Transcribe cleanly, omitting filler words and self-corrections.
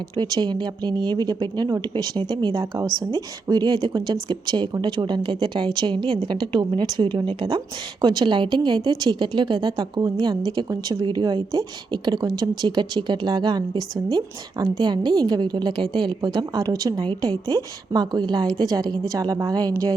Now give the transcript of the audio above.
Activate చేయండి. అప్పుడు నేను ఏ వీడియో పెట్టినా నోటిఫికేషన్ అయితే మీ దాకా వస్తుంది. వీడియో అయితే కొంచెం స్కిప్ చేయకుండా చూడడానికి అయితే ట్రై చేయండి, ఎందుకంటే 2 మినిట్స్ వీడియోనే కదా. కొంచెం లైటింగ్ అయితే చీకట్లో కదా తక్కువ ఉంది, అందుకే కొంచెం వీడియో అయితే ఇక్కడ కొంచెం చీకటి చీకటి లాగా అనిపిస్తుంది. అంతే అండి, ఇంకా వీడియోలోకి అయితే వెళ్ళిపోదాం. ఆ రోజు నైట్ అయితే మాకు ఇలా అయితే జరిగింది. చాలా బాగా ఎంజాయ్.